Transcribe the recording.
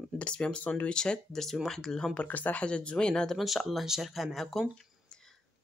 درت بهم الساندويتشات، درت بهم واحد الهمبرغر، صراحة جات زوينة. دابا ان شاء الله نشاركها معكم.